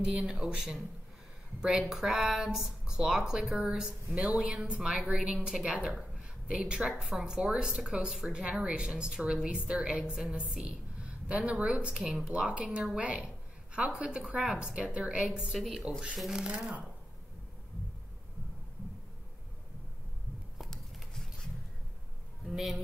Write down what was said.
Indian Ocean. Red crabs, claw clickers, millions migrating together. They trekked from forest to coast for generations to release their eggs in the sea. Then the roads came blocking their way. How could the crabs get their eggs to the ocean now? And then